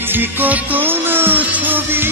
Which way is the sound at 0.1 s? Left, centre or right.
Right.